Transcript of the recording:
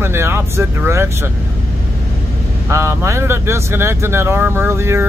In the opposite direction. I ended up disconnecting that arm earlier.